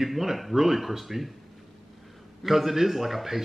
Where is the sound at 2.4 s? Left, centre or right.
Centre.